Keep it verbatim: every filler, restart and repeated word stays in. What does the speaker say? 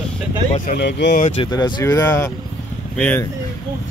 Pasan los coches, toda la ciudad. Miren.